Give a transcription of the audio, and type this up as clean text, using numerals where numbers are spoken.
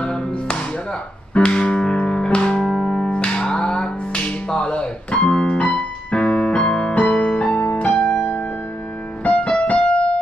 3 4แล้วก็ 3 4ต่อเลย